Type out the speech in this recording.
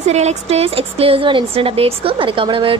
Serial express exclusive and instant அப்டேட்ஸ்க்கு மறக்காம நம்ம.